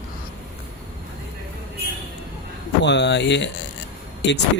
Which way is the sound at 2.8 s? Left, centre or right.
Left.